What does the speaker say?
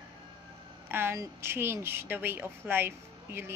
And change the way of life you live.